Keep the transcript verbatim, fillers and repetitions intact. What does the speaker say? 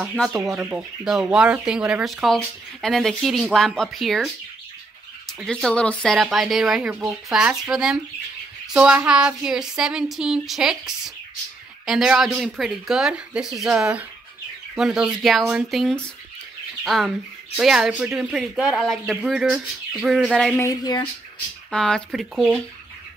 Not the water bowl, the water thing, whatever it's called. And then the heating lamp up here. Just a little setup I did right here real fast for them. So I have here seventeen chicks, and they're all doing pretty good. This is a uh, one of those gallon things. Um, but yeah, they're doing pretty good. I like the brooder, the brooder that I made here. Uh, it's pretty cool.